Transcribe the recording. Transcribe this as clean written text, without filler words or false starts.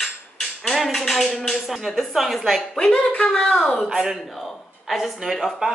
I don't understand how you don't know the song. No, this song is like, When did it come out? I don't know. I just know it off by